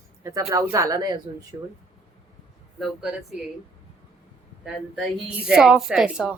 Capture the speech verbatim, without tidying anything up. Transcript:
त्याचा ब्लाऊज आला नाही अजून शिवून, लवकरच येईल. त्यानंतर ही red soft आहे. साडी.